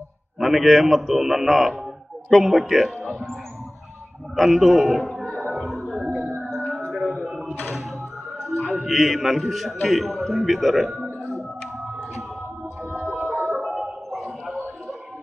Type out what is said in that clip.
ನನಗೆ ಮತ್ತು ನನ್ನ ಕುಟುಂಬಕ್ಕೆ ತಂದು ಈ ನನಗೆ ಶಕ್ತಿ ತುಂಬಿದ್ದಾರೆ.